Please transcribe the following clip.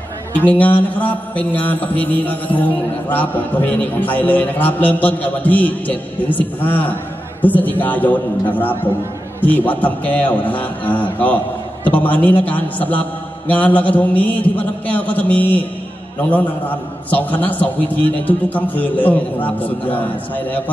อีกหนึ่งงานนะครับเป็นงานประเพณีลอยกระทงนะครับผมประเพณีของไทยเลยนะครับ เริ่มต้นกันวันที่7ถึง15 พฤศจิกายนนะครับผมที่วัดถ้ำแก้วนะฮะก็จะประมาณนี้ละกันสำหรับงานลอยกระทงนี้ที่วัดถ้ำแก้วก็จะมีน้องๆนางรำ2คณะ2เวทีในทุกๆค่ำคืนเลยนะครับผม สุดยอด ใช่แล้วก็